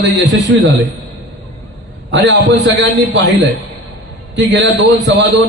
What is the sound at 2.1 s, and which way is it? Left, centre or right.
Speech, right.